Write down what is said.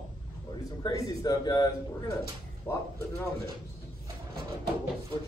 We're gonna do some crazy stuff, guys. We're gonna flop the denominators. A little switch.